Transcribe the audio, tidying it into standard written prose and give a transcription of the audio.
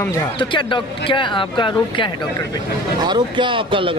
तो क्या आपका आरोप क्या है डॉक्टर पे? आरोप क्या आपका लग?